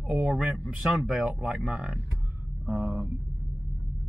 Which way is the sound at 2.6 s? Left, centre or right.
Centre.